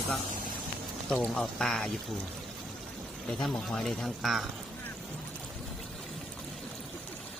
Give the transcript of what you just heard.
ก็ โตงเอาปลาอยู่พู ได้ทั้งหมกหอยได้ทั้งปลา